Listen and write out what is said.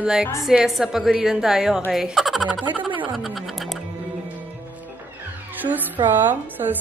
Like, sis, sa pagalitan tayo, okay? Ayan, pakita mo yung ano mo. Shoes from Sol.